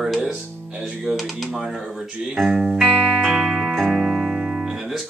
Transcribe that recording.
It is as you go to the E minor over G. And then this